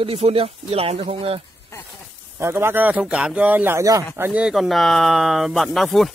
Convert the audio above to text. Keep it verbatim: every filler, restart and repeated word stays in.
Đi phun đi, đi làm cho không. Rồi các bác thông cảm cho anh Lợi nhá. Anh ấy còn à, bạn đang phun.